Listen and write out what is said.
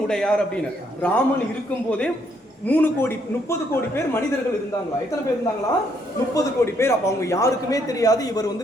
உடையார் அப்படின்னு. ராமன் இருக்கும் போதே 3 கோடி 30 கோடி பேர் மனிதர்கள் இருந்தாங்களா? எத்தனை பேர் இருந்தாங்களா? 30 கோடி பேர். அப்ப அவங்க யாருக்குமே தெரியாது இவர் வந்து.